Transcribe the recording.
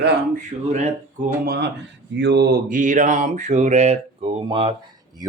Ram Surat Kumar, Yogi Ram Surat Kumar.